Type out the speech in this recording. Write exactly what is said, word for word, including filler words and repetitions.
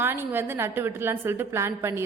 Morning வந்து நட்டு விட்டுலான்னு சொல்லிட்டு பிளான் பண்ணி.